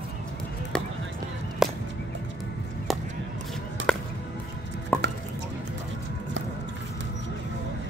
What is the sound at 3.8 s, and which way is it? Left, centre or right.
Music, right.